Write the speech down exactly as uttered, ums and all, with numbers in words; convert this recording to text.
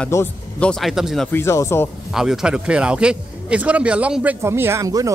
Those, those items in the freezer also, I will try to clear lah, okay? It's gonna be a long break for me. Uh. I'm going to